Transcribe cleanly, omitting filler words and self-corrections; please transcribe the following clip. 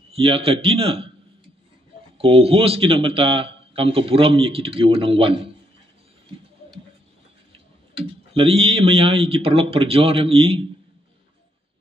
Ya ka dinner ko host ki na mata kam ka burom ya kitu ki wonong wan. Lada i maya i ki paralok parajor yong i.